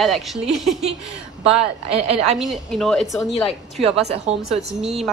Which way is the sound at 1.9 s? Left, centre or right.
Right.